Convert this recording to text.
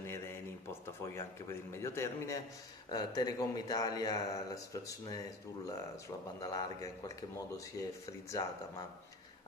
Eni in portafoglio anche per il medio termine. Telecom Italia, la situazione sulla banda larga in qualche modo si è frizzata, ma